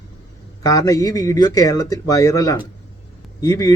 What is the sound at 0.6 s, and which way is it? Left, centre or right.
A man's voice, centre.